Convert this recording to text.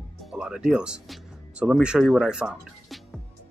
A lot of deals. So let me show you what I found.